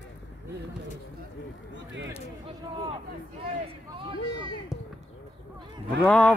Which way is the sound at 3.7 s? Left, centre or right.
Right.